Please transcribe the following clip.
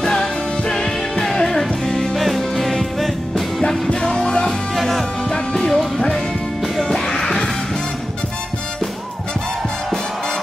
Dreaming, dreaming, dreaming. Got to get on up, get up, got to be okay.